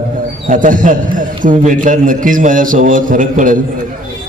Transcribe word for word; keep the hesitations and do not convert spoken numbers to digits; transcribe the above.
आता तुम्ही भेटलात, नक्कीच माझ्या स्वभावात फरक पडेल.